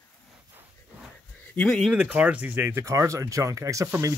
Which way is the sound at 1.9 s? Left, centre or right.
Centre.